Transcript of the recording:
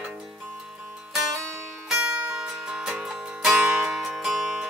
(no speech)